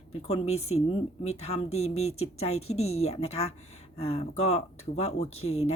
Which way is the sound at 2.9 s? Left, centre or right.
Left.